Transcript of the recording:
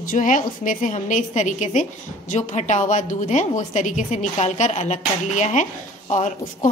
जो है उसमें से हमने इस तरीके से जो फटा हुआ दूध है वो इस तरीके से निकाल कर अलग कर लिया है और उसको।